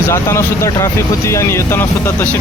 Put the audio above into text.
जाताना सुद्धा ट्रॅफिक होती आणि येताना सुद्धा तशी.